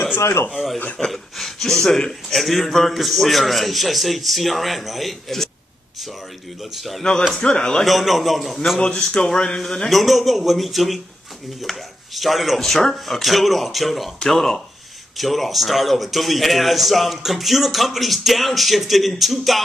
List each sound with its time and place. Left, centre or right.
0.5 s a man's voice: centre
6.6 s a man's voice: centre
7.0 s a man's voice: centre
7.8 s a man's voice: centre
8.7 s a man's voice: centre
12.5 s a man's voice: centre